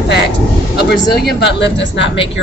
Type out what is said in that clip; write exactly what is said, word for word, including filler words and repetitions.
Fact, a Brazilian butt lift does not make your